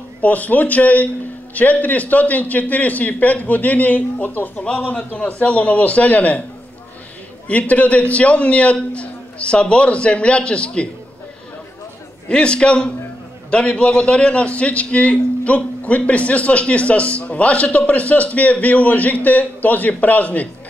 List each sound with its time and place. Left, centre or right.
0.2 s a man's voice: left
7.4 s a man's voice: left
12.3 s a man's voice: centre